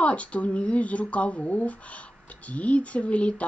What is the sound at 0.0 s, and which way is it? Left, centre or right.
A woman's voice, left.